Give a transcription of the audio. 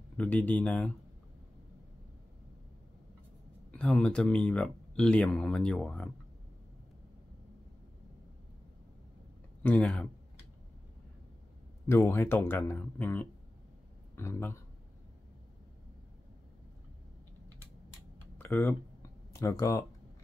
ดูดีๆนะ ถ้ามันจะมีแบบเหลี่ยมของมันอยู่ครับ นี่นะครับ ดูให้ตรงกันนะครับ อย่างนี้ เห็นปะ ปึ๊บ แล้วก็